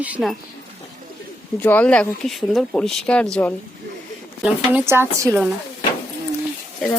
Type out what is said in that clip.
না জল দেখো কি সুন্দর পরিষ্কার জল। ফোনে চার্জ ছিল না।